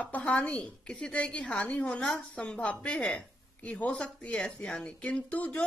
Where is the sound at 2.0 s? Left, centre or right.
Centre.